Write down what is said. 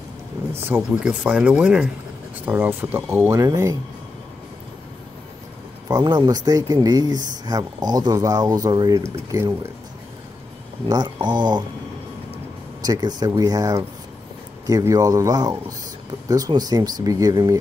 Let's hope we can find a winner. Start off with the O and an A. If I'm not mistaken, these have all the vowels already to begin with. Not all tickets that we have give you all the vowels, but this one seems to be giving me